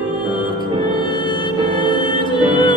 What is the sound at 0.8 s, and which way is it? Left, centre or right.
Music, centre.